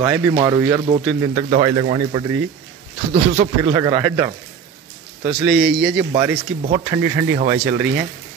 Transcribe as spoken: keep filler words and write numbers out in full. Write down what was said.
गाय बीमार हुई यार, दो तीन दिन तक दवाई लगवानी पड़ रही, तो दोस्तों फिर लग रहा है डर। तो इसलिए यही है जी, बारिश की बहुत ठंडी ठंडी हवाएं चल रही हैं।